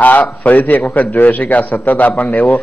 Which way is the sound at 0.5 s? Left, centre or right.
Left.